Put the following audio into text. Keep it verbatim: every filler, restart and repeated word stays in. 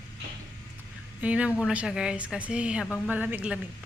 Ininom ko na siya, guys, kasi habang malamig-lamig.